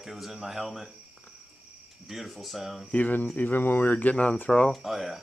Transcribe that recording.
It was in my helmet. Beautiful sound. Even when we were getting on throttle? Oh yeah.